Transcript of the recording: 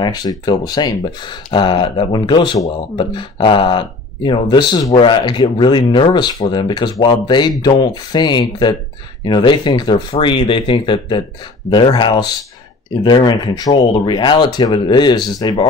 Actually feel the same, but that wouldn't go so well. But you know, this is where I get really nervous for them, because while they don't think that, you know, they think they're free, they think that their house, they're in control. The reality of it is they've